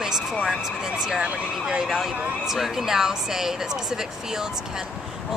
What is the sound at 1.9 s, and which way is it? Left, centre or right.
Speech, centre.